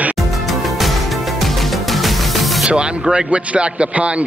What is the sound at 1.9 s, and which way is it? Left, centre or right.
Music, centre.